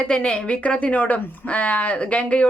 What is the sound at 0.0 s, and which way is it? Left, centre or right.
Speech, left.